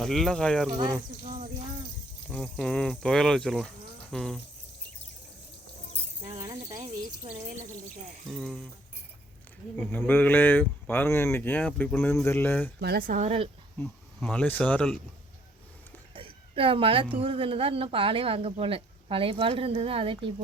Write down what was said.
நல்லா காயாக இருக்கு பாருங்க. துவையல வச்சிடலாம். ம். நாங்கள் ஆனால் அந்த டைம் வேஸ்ட் பண்ணவே இல்லை சண்டைக்கா. ம். நண்பர்களே பாருங்க, இன்னைக்கு ஏன் அப்படி பண்ணுதுன்னு தெரியல. மழை சாரல். மழை சாரல். மழை தூறுதுன்னு தான் இன்னும் பாலே வாங்க போல. பழைய பால் இருந்தது, அதே டீ.